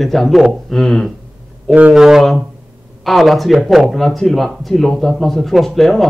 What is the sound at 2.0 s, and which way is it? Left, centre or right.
Speech, centre.